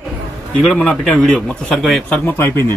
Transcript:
ఇది కూడా మనం పెట్టాము వీడియో, మొత్తం సరుకు మొత్తం అయిపోయింది.